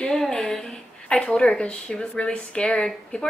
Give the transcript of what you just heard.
Scared. I told her because she was really scared. People